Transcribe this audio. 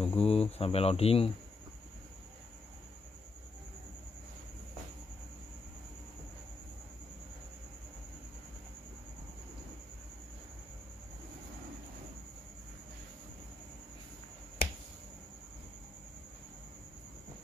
Tunggu sampai loading.